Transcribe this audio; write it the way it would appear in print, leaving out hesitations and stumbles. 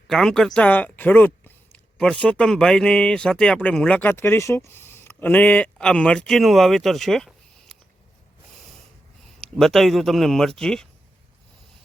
કામ કરતા ખેડૂત પરસોત્તમભાઈની સાથે આપણે મુલાકાત કરીશું અને આ મરચીનું વાવેતર છે. બતાવી દઉં તમને મરચી.